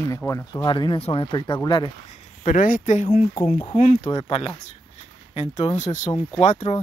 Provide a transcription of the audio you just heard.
Bueno, sus jardines son espectaculares, pero este es un conjunto de palacios. Entonces son cuatro.